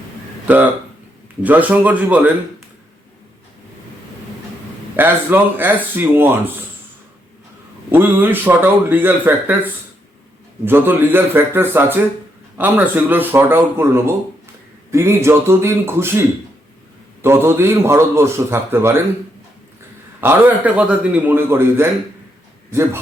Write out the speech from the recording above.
তা জয়শঙ্করজি বলেন, "As long as she wants, we will sort out legal factors." যত legal factors আছে, আমরা সেগুলো সর্ট আউট করে নেব। তিনি যতদিন খুশি ততদিন ভারতবর্ষ থাকতে পারেন। আরও একটা কথা তিনি মনে করিয়ে দেন যে।